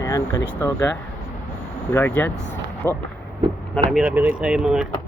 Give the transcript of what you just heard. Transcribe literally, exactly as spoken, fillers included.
Ayan, Conestoga Guardians. Po. Marami-rami rin tayo mga.